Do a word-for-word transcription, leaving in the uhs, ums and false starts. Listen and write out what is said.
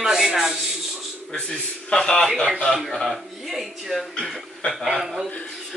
Precies. Heel erg zuur. Jeetje. En dan hoop ik.